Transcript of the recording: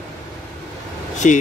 She